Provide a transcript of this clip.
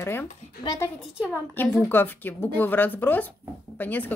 Ребята, хотите, я вам покажу? И буковки. Буквы в разброс по несколько.